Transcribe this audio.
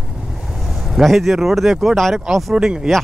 Guys, ये road देखो, direct off roading. ये।